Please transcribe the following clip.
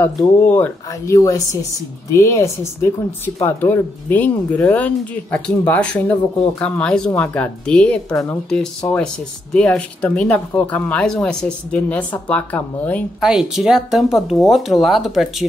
Ali o SSD com dissipador bem grande. Aqui embaixo ainda vou colocar mais um HD para não ter só o SSD. Acho que também dá para colocar mais um SSD nessa placa-mãe. Aí, tirei a tampa do outro lado para tirar